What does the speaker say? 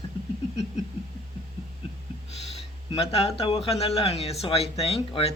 Matatawa ka na lang eh. So I think or